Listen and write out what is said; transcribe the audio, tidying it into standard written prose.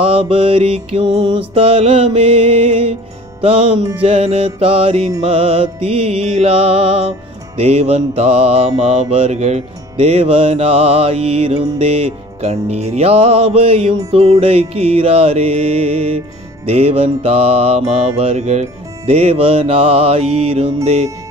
தாபரிக்கும் ஸ்தலமே தம் ஜனத்தாரின் மத்தியிலா. தேவன் தாம் அவர்கள் தேவனாயிருந்தே கண்ணீர் யாவையும் துடைக்கிறாரே. தேவன் தாம் அவர்கள் தேவனாயிருந்தே.